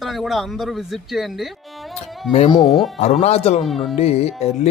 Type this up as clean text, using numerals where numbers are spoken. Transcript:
కూడా అందరూ విజిట్ చేయండి. మేము అరుణాచలం నుండి ఎర్లీ